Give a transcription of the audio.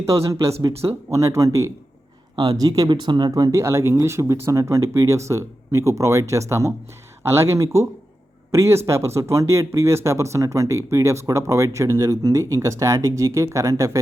3000 plus bits ఉన్నటువంటి GK bits ఉన్నటువంటి, అలాగే ఇంగ్లీష్ బిట్స్ ఉన్నటువంటి పీడిఎఫ్స్ మీకు ప్రొవైడ్ చేస్తాము. అలాగే మీకు previous papers, 28 previous papers ఉన్నటువంటి పీడిఎఫ్స్ కూడా ప్రొవైడ్ చేయడం జరుగుతుంది. ఇంకా static GK, current affairs.